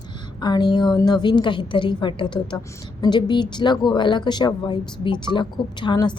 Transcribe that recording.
आणि नवीन काहीतरी वाटत होतं. म्हणजे बीचला, गोव्याला कशा वाईब्स बीचला खूप छान असतात.